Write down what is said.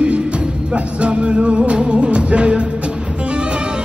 Behsa min û te ye.